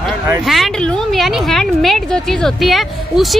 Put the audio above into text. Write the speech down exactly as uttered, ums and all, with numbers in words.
Handloom यानी handmade जो चीज होती है उसी।